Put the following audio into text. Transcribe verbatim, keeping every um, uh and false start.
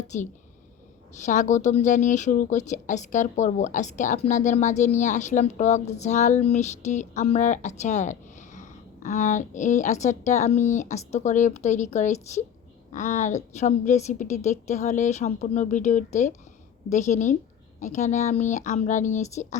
স্বাগতম জানিয়ে শুরু করছি আজকের পর্ব। আজকে আপনাদের মাঝে নিয়ে আসলাম টক ঝাল মিষ্টি আমড়ার আচার। আর এই আচারটা আমি আস্ত করে তৈরি করেছি। আর সব রেসিপিটি দেখতে হলে সম্পূর্ণ ভিডিওতে দেখে নিন। এখানে আমি আমড়া নিয়েছি।